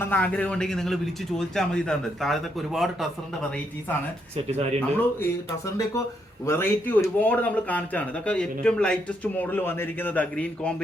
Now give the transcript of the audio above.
ആഗ്രഹം ഉണ്ടെങ്കിൽ നിങ്ങൾ വിളിച്ച് ചോദിച്ചാൽ മതി. ഇതാണ് താഴത്തൊക്കെ ഒരുപാട് ടസറിന്റെ വെറൈറ്റീസ് ആണ്. സെറ്റ് സാരി ഉണ്ട്. നമ്മൾ ഈ ടസറിന്റെ ഒക്കെ വെറൈറ്റി ഒരുപാട് നമ്മൾ കാണിച്ചാണ്. ഇതൊക്കെ ഏറ്റവും ലൈറ്റസ്റ്റ് മോഡൽ വന്നിരിക്കുന്നത് ഗ്രീൻ.